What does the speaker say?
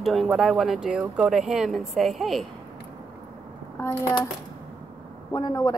Doing what I want to do, go to him and say, hey, I want to know what